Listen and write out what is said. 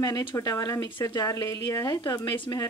मैंने छोटा वाला मिक्सर जार ले लिया है। तो अब मैं इसमें